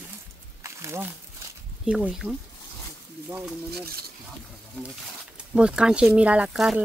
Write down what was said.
Digo yo. Vos, canche, mira a la Carla.